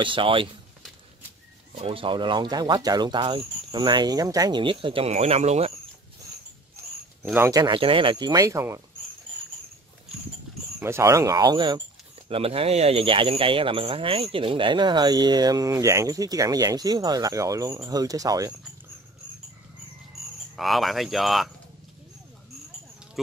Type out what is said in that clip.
Sòi. Ôi sòi là lon trái quá trời luôn ta ơi. Năm nay nhắm trái nhiều nhất trong mỗi năm luôn á. Lon trái nào trái nấy là chỉ mấy không à. Mà sòi nó ngộ cái là mình thấy dài dài trên cây là mình phải hái, chứ đừng để nó hơi vàng chút xíu, chỉ cần nó vàng chút xíu thôi là rồi luôn, hư trái sòi á. Đó bạn thấy chưa?